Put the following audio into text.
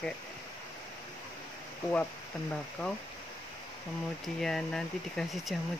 Uap tembakau, kemudian nanti dikasih jamu.